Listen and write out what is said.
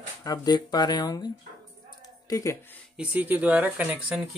आप देख पा रहे होंगे, ठीक है। इसी के द्वारा कनेक्शन।